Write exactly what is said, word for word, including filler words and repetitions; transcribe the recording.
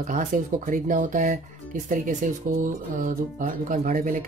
कहाँ से उसको खरीदना होता है, किस तरीके से उसको दुकान भाड़े पे लेकर।